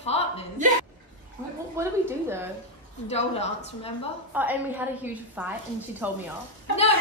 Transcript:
Partners. Yeah. What did we do though? Doll dance, remember? Oh, and we had a huge fight and she told me off. No.